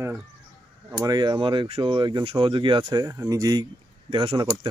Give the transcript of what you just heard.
আমার একজন সহযোগী আছে, নিজেই দেখাশোনা করতে।